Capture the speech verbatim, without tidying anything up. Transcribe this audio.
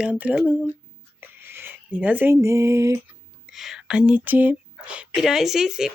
Uyandıralım. Lina Zeynep. Anneciğim. Prensesim.